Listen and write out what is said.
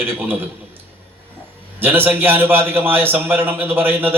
ഇരിക്കുന്നത്. ജനസംഖ്യാനുപാതികമായ സംവരണം എന്ന് പറയുന്നത്.